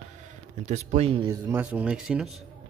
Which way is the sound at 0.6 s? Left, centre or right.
Right.